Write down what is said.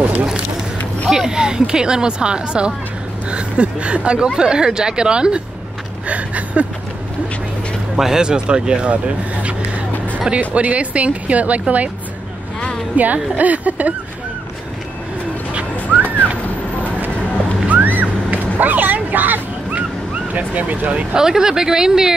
Caitlin was hot, so Uncle put her jacket on. My head's gonna start getting hot, dude. What do you guys think? You like the lights? Yeah. Yeah? Can't scare me, Johnny. Oh, look at the big reindeer.